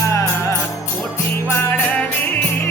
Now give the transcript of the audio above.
पोटी वाढवी.